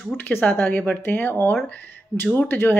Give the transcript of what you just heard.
झूठ के साथ आगे बढ़ते हैं और झूठ जो है।